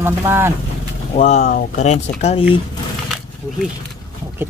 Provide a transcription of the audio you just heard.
Teman-teman. Wow, keren sekali. Wih, oke.